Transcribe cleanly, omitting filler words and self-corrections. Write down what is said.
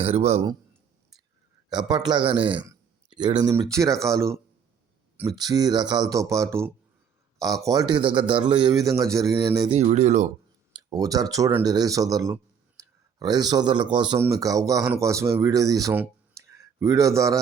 హరిబాబు. ఎప్పట్లాగానే 7 మిర్చి రకాలతో పాటు ఆ క్వాలిటీకి తగ్గ ధరలు ఏ విధంగా జరిగినాయి అనేది ఈ వీడియోలో ఒకసారి చూడండి. రైతు సోదరుల కోసం, మీకు అవగాహన కోసమే వీడియో తీసాం. వీడియో ద్వారా.